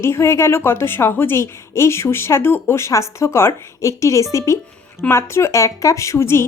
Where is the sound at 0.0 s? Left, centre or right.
Left.